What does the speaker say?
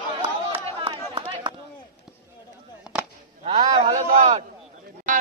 হ্যাঁ, ভালো শট।